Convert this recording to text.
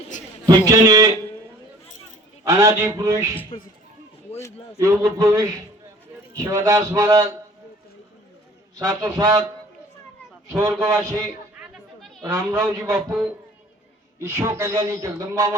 पूजनीय अनादि पुरुष, युग पुरुष सेवादास महाराज, साथोसाथ स्वर्गवासी रामरावजी बापू, विश्व कल्याणी जगदंबा।